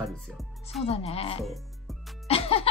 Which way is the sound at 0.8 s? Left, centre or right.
Centre.